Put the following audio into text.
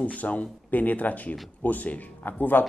Função penetrativa, ou seja, a curvatura.